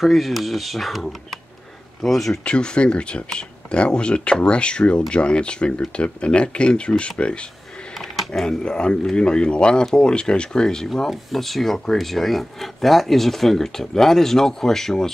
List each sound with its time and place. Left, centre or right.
0.0 s speech: centre
2.4 s speech: centre
8.4 s speech: centre
11.1 s speech: centre